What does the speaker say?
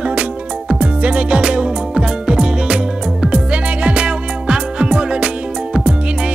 Sénégalais. Sénégalais an ka bolo di.